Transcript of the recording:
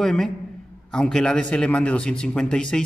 M, aunque el ADSL mande 256.